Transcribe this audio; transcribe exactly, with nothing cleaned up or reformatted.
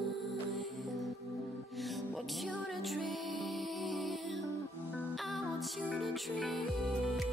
Want you to dream. I want you to dream.